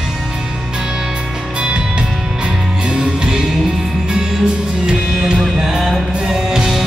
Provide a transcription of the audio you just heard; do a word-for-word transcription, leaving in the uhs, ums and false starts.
And the pain feels a different kind of pain.